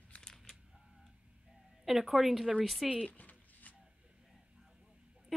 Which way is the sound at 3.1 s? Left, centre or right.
Left.